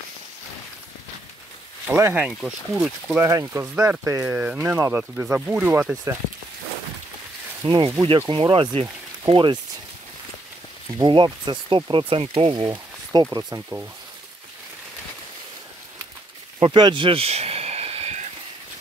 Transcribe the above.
Легенько, шкурочку легенько здерти, не треба туди забурюватися. Ну, в будь-якому разі користь була б це 100%. 100%. Опять же ж,